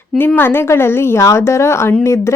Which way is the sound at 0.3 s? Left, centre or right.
Left.